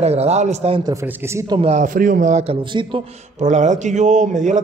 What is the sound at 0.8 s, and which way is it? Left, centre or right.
Speech, centre.